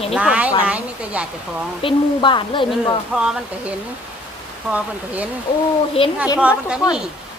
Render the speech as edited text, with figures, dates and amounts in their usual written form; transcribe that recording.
หลายหลายมีแต่ญาติเจ้าของ เป็นหมู่บ้านเลยแม่นบ่ พ่อมันก็เห็น พ่อเพิ่นก็เห็น โอ้ เห็น เห็น พ่อมันก็มี